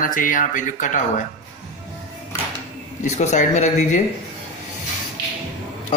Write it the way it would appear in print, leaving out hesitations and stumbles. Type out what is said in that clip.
चाहिए यहाँ पे जो कटा हुआ है, इसको साइड में रख दीजिए।